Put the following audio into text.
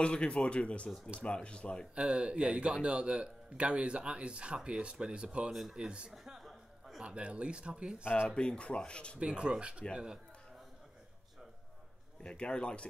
Was looking forward to this match. Just like Yeah, you got to know that Gary is at his happiest when his opponent is at their least happiest. Being crushed. Being crushed. Yeah. Yeah, Gary likes it.